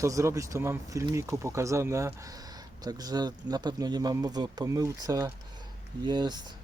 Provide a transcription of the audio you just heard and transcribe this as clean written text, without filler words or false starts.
To zrobić, to mam w filmiku pokazane, także na pewno nie mam mowy o pomyłce. Jest.